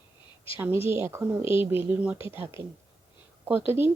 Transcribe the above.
স্বামীজি এখনও এই বেলুড় মঠে থাকেন। কতদিন।